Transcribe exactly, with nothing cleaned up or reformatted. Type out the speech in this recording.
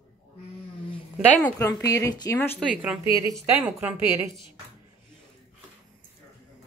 Daj mu krompirić, imaš tu i krompirić, daj mu krompirić.